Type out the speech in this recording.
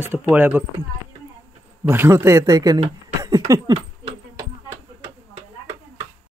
मस्त पोळ्या बघते, बनवता येत आहे का नाही.